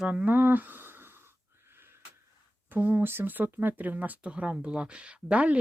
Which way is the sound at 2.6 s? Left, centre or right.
Right.